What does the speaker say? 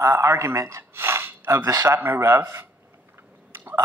Argument of the Satmar Rav.